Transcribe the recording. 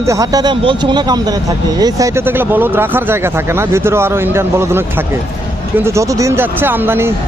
হাটটাতে আমি বলছি অনেক আমদানি থাকে, এই সাইডে তো গেলে বলদ রাখার জায়গা থাকে না, ভিতরেও আরও ইন্ডিয়ান বলদ অনেক থাকে, কিন্তু যত দিন যাচ্ছে আমদানি।